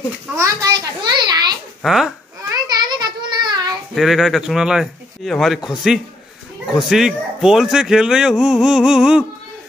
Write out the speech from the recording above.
हाँ, तेरे का कछु ना लाए। ये हमारी खुशी, खुशी बॉल से खेल रही है। Who who who who.